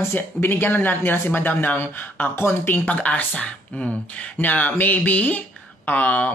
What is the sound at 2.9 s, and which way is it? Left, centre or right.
Speech, left.